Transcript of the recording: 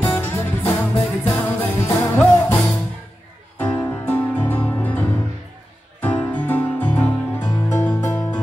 Take it down, take it down, take it down. Oh!